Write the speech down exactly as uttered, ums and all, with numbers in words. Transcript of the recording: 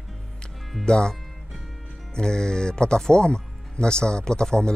da é, plataforma, nessa plataforma.